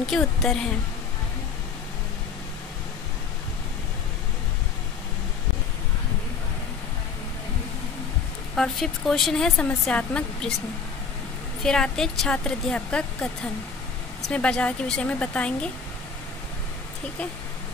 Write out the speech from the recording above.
के उत्तर हैं। और फिफ्थ क्वेश्चन है समस्यात्मक प्रश्न। फिर आते हैं छात्र अध्यापक का कथन, इसमें बाजार के विषय में बताएंगे, ठीक है।